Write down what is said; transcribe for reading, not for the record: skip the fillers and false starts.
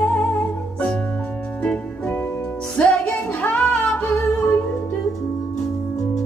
Saying, how do you do?